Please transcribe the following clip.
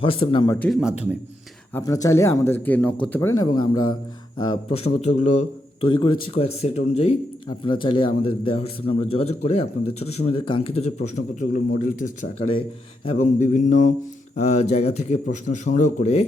WhatsApp নাম্বারটির মাধ্যমে। আপনারা চাইলে আমাদেরকে নক করতে পারেন এবং আমরা প্রশ্নপত্রগুলো তৈরি করেছি কয়েক সেট অনুযায়ী। আপনারা চাইলে আমাদের দেওয়া হোয়াটসঅ্যাপ নাম্বারে যোগাযোগ করে আপনাদের ছোটো সময়দের কাঙ্ক্ষিত যে প্রশ্নপত্রগুলো মডেল টেস্ট আকারে এবং বিভিন্ন জায়গা থেকে প্রশ্ন সংগ্রহ করে।